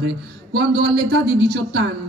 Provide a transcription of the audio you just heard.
Quando all'età di 18 anni.